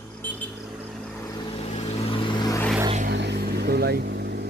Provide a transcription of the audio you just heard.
Tulay.